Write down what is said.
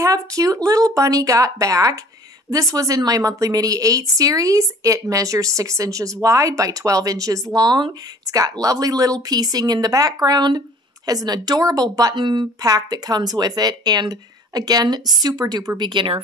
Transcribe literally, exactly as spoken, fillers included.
Have cute little bunny got back. This was in my monthly mini eight series. It measures six inches wide by twelve inches long. It's got lovely little piecing in the background, has an adorable button pack that comes with it, and again, super duper beginner.